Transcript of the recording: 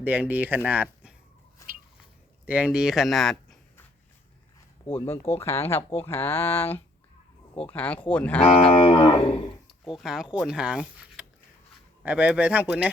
แดงดีขนาด แดงดีขนาด พูนเบิ่งกกหางครับกกหาง กกหางโค่นหางครับ กกหางโค่นหาง ไปทางพุ่นเนี่ย